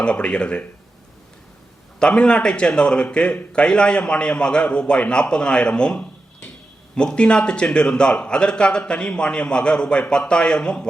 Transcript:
வழங்கப்படுகிறது. தமிழ்நாட்டைச் சேர்ந்தவர்களுக்கு கைலாய மானியமாக ரூபாய் 40,000-உம், முக்திநாத் சென்றிருந்தால் அதற்காக தனி மானியமாக ரூபாய் 10,000-உம்.